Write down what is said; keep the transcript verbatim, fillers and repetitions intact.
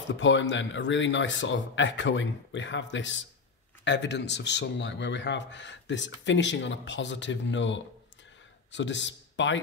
The poem then, a really nice sort of echoing. We have this evidence of sunlight where we have this finishing on a positive note. So despite